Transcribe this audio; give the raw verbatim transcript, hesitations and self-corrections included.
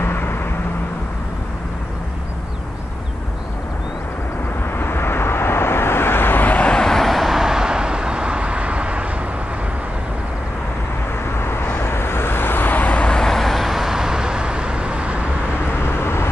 (no speech)